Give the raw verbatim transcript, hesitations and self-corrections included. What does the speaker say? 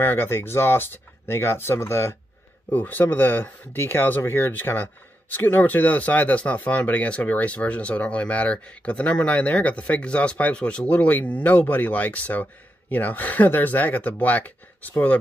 I got the exhaust. They got some of the, ooh, some of the decals over here, just kinda scooting over to the other side. That's not fun, but again, it's gonna be a race version, so it don't really matter. Got the number nine there. Got the fake exhaust pipes, which literally nobody likes. So, you know, there's that. Got the black spoiler.